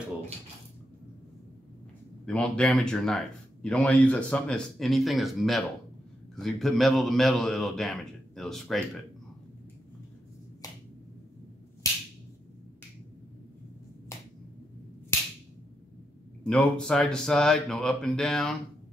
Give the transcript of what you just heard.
They won't damage your knife. You don't want to use that something that's anything that's metal, because if you put metal to metal, it'll damage it. It'll scrape it. No side to side, no up and down.